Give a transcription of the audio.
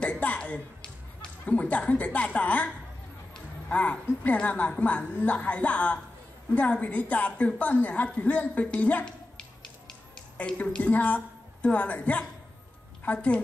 Cawm daj, kuv mus caj khaub ncaws daj tso. Ib pliag no mas kuv mam los hais zaj, yog vim li cas tus poj niam ho tsis hlub tus txiv thiab, es tus txiv ho tuag lawm thiab, ho tseg.